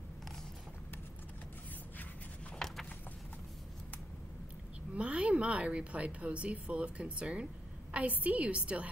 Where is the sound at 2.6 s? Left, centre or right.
Centre.